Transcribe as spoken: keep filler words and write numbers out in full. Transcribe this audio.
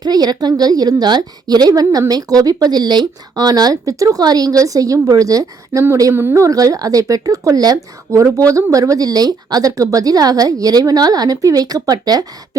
இறக்கங்கள் இருந்தால் இறைவன் நம்மை கோபிப்பதில்லை. ஆனால் பித்ரு காரியங்கள் செய்யும் பொழுது நம்முடைய முன்னோர்கள் அதை பெற்றுக்கொள்ள ஒருபோதும் வருவதில்லை. அதற்கு பதிலாக இறைவனால் அனுப்பி வைக்கப்பட்ட.